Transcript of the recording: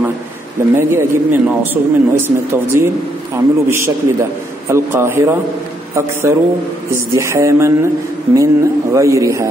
لما اجي أجيب منه أو اصوغ منه اسم التفضيل اعمله بالشكل ده: القاهرة أكثر ازدحاما من غيرها.